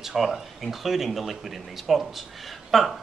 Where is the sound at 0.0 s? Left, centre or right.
Centre.